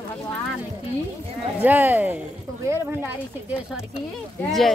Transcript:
भगवान की जय। कुबेर भंडारी सिद्धेश्वर की जय।